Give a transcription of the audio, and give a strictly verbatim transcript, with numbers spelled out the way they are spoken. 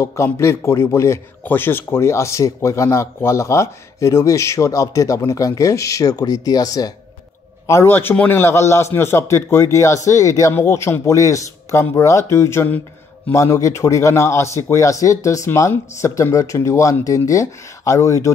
Complete কৰিবলৈ coaches কৰি আছে কৈ কানা কোৱা লগা এইটো B short update আপুনি কানকে শ্বেয়াৰ কৰি দি আছে। আৰু আজি মৰ্ণিং লগা last news update কৰি দি আছে। এতিয়া মককচুং পুলিচ কামবুঢ়া দুইজন মানুহকে ধৰি কানা আছে কৈ আছে this month September twenty one দিন দিয়ে আৰু এইটো।